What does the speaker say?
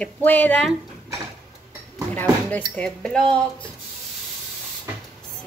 Pueda, grabando este vlog.